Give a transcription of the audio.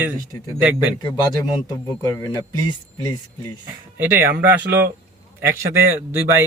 দৃষ্টিতে দেখবেন, কেউ বাজে মন্তব্য করবেন না, please please please. এটাই আমরা আসলে একসাথে দুই ভাই।